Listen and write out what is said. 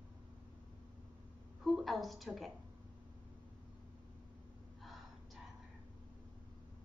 Who else took it? Oh, Tyler.